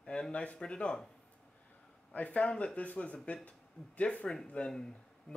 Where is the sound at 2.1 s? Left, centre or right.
Left.